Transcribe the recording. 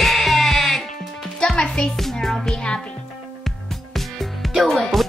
Dump my face in there, I'll be happy. Do it.